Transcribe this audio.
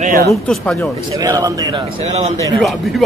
Producto español. Que se vea la bandera. Que se vea la bandera. ¡Viva, viva!